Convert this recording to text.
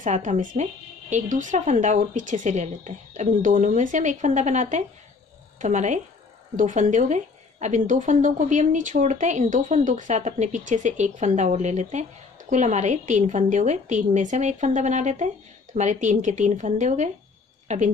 साथ हम इसमें एक दूसरा फंदा और पीछे से ले लेते हैं। अब इन दोनों में से हम एक फंदा बनाते हैं तो हमारे दो फंदे हो गए। अब इन दो फंदों को भी हम नहीं छोड़ते हैं, इन दो फंदों के साथ अपने पीछे से एक फंदा और ले लेते हैं। तो कुल हमारे तीन फंदे हो गए। तीन में से हम एक फंदा बना लेते हैं तो हमारे तीन के तीन फंदे हो गए। अब इन